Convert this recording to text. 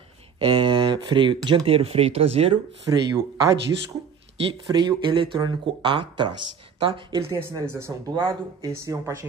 Freio dianteiro, freio traseiro, freio a disco e freio eletrônico atrás, tá? Ele tem a sinalização do lado, esse é um patinete.